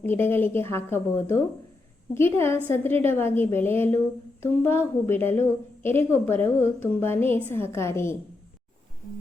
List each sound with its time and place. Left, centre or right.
0.0 s a woman's voice: centre